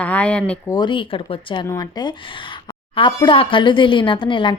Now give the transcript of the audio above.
సహాయాన్ని కోరి ఇక్కడికి వచ్చాను అంటే, అప్పుడు ఆ కళ్ళు తెలియని అతను ఇలా.